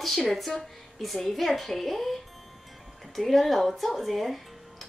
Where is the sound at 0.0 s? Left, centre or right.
Centre.